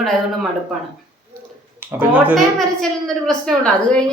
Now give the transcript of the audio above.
ആയതുകൊണ്ട് മടുപ്പാണ്. അപ്പൊ ഇന്നത്തെ കോട്ടയം വരെ ചെല്ലുന്നൊരു പ്രശ്നമുള്ളൂ. അത് കഴിഞ്ഞ്.